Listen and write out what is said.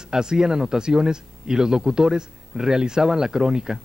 Hacían anotaciones y los locutores realizaban la crónica.